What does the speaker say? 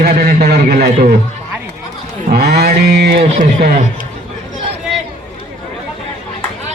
त्याने कव्हर केलाय तो आणि उत्कृष्ट.